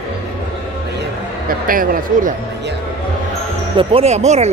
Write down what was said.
Que pega con la zurda. Le pone amor al